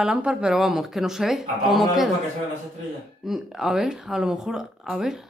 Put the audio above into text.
La lámpara, pero vamos, que no se ve cómo queda. Para que se vean las estrellas. A ver, a lo mejor, a ver.